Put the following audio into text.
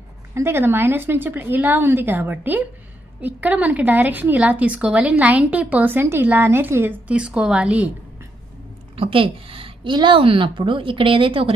అంతే కదా. మైనస్ నుంచి ఇలా ఉంది కాబట్టి ఇక్కడ మనకి డైరెక్షన్ ఇలా తీసుకోవాలి, 90% ఇలానే తీసుకోవాలి. ఓకే, ఇలా ఉన్నప్పుడు ఇక్కడ ఏదైతే ఒక